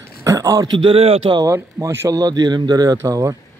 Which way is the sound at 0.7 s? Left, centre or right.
Right.